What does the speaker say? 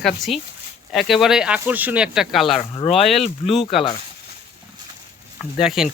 দেখাচ্ছি একেবারে আকর্ষণীয় একটা colour, royal blue colour. দেখেন।